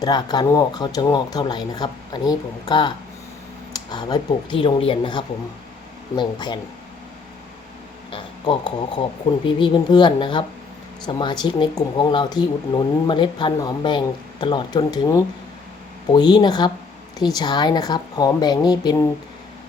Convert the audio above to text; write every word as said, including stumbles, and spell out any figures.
ตราการงอกเขาจะงอกเท่าไหร่นะครับ อันนี้ผมก็ ไว้ปลูกที่โรงเรียนนะครับผม หนึ่งแผ่น ก็ขอขอบคุณพี่ๆเพื่อนๆนะครับ สมาชิกในกลุ่มของเราที่อุดหนุนเมล็ดพันธุ์หอมแบ่งตลอดจนถึง ปุ๋ยนะครับที่ใช้นะครับ หอมแบ่งนี่เป็น